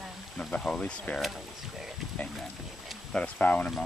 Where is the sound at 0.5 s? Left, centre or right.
Centre.